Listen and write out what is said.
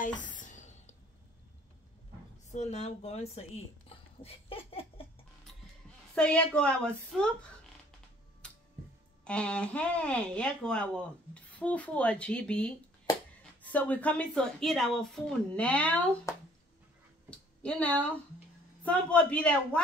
Guys, so now I'm going to eat. So here go our soup. Here go our fufu or GB. So we're coming to eat our food now. You know, some people be like, why?